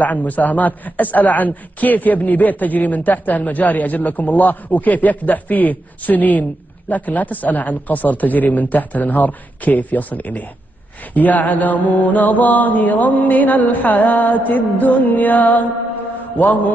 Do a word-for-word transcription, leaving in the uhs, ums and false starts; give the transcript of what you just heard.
عن مساهمات، اسأل عن كيف يبني بيت تجري من تحته المجاري أجلكم الله، وكيف يكدح فيه سنين، لكن لا تسأل عن قصر تجري من تحت الأنهار كيف يصل إليه. يعلمون ظاهرا من الحياة الدنيا وهم.